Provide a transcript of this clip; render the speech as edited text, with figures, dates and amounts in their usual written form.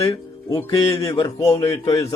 У Києві Верховної тої.